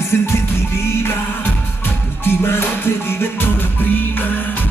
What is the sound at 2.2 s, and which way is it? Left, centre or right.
Music, left.